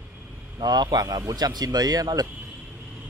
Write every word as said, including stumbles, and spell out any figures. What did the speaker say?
Nó khoảng bốn trăm chín mấy mã lực.